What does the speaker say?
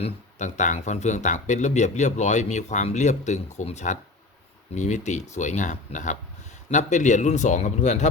ต่างๆ ฟันเฟืองต่างเป็นระเบียบเรียบร้อย มีความเรียบตึงคมชัด มีมิติสวยงามนะครับ นับเป็นเหรียญรุ่น 2 ครับเพื่อนๆถ้า